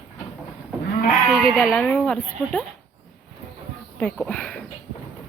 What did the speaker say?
ಈಗ ಇದೆಲ್ಲನೂ ಒರೆಸ್ಬಿಟ್ಟು ಹಾಕಬೇಕು.